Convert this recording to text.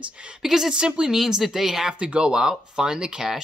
Because it simply means that they have to go out, find the cash,